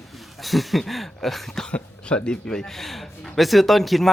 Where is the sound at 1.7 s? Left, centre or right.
Centre.